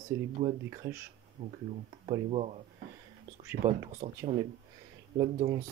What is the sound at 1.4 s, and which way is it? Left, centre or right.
Speech, right.